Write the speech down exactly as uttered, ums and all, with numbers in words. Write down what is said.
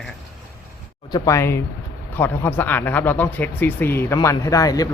เราจะไปถอดทำความสะอาดนะครับ เราต้องเช็คซีซีน้ำมันให้ได้เรียบ